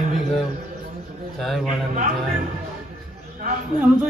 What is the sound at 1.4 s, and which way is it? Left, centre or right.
Speech, centre.